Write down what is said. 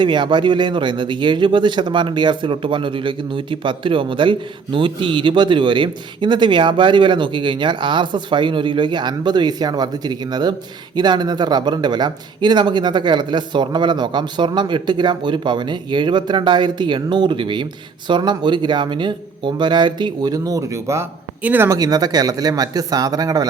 വ്യാപാരി വില എന്ന് പറയുന്നത് 70% DRC ഒട്ടുപാലിന് ഒരു കിലോയ്ക്ക് 110 രൂപ മുതൽ 120 രൂപ വരെയും. ഇന്നത്തെ വ്യാപാരി വില നോക്കിക്കഴിഞ്ഞാൽ RSS 5-ന് ഒരു കിലോയ്ക്ക് 50 പൈസയാണ് വർദ്ധിച്ചിരിക്കുന്നത്. ഇതാണ് ഇന്നത്തെ റബ്ബറിന്റെ വില. ഇനി നമുക്ക് ഇന്നത്തെ കേരളത്തിലെ സ്വർണ്ണവില നോക്കാം. സ്വർണം 8 ഗ്രാം ഒരു പവന് 72,800 രൂപയും സ്വർണം ഒരു ഗ്രാമിന് 9,100 രൂപ. ഇനി നമുക്ക് ഇന്നത്തെ കേരളത്തിലെ മറ്റ് സാധനങ്ങളുടെ വില.